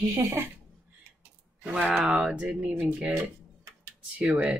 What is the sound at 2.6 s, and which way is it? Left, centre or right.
Speech, right.